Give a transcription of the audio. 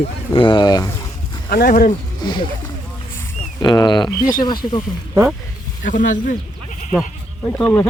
আনাই ফেরেন। বিএসএফ আসে কখন? হ্যাঁ? এখন আসবে? না, ওই তো।